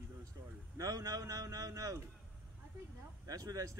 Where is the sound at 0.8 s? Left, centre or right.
Right.